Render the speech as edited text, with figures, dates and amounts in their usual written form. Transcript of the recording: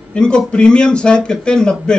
इनको प्रीमियम शायद कितने 90।